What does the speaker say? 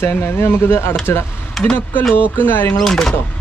ഇനി നമുക്കിത് അടച്ചിടാം. ഇതിനൊക്കെ ലോക്കും കാര്യങ്ങളും ഉണ്ട് കേട്ടോ.